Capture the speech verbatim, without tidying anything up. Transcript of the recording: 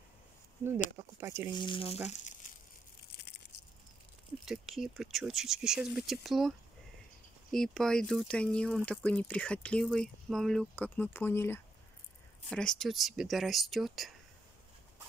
Ну да, покупателей немного. Вот такие пучочки. Сейчас бы тепло. И пойдут они. Он такой неприхотливый мамлюк, как мы поняли. Растет себе да растет.